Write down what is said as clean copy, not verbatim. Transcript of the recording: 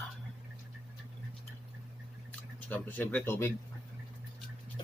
Siyempre, tubig.